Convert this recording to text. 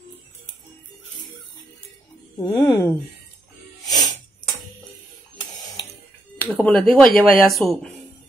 Y como les digo, lleva ya su.